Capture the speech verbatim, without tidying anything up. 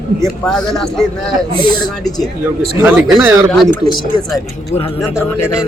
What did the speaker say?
हे पागल असले ना लई गांडीचे. योगेश, खाली घे ना यार. आधी म्हणले शिंदे साहेब, नंतर म्हणले नाही.